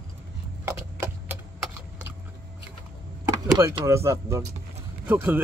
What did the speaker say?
Ito itsura sa hotdog. Look.